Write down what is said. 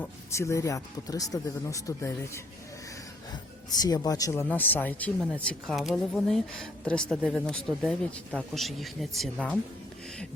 Цілий ряд по 399. Ці я бачила на сайті, мене цікавили вони. 399 також їхня ціна.